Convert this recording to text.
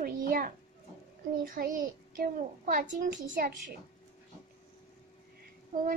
一样，你可以跟我画晶体下去。如果。